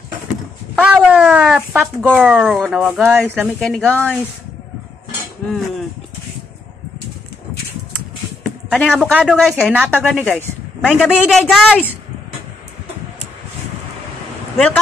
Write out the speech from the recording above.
Power Pop Girl. Nawa guys, lami kay ni guys. Kaning avocado guys, kay natag ni guys. Maayong gabi day guys. Welcome.